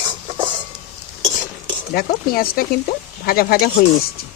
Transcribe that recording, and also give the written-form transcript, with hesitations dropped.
দেখো পেঁয়াজটা কিন্তু ভাজা ভাজা হয়ে এসছে।